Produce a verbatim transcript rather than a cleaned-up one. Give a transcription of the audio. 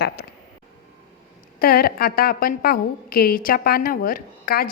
तर आता आपण पाहू केळीच्या पानावर का.